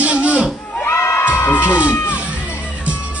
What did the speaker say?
No. Okay.